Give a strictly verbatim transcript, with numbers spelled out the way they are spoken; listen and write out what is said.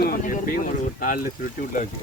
எப்பயும் ஒரு ஒரு தாளில் சுருட்டி உள்ள வச்சுக்கோ.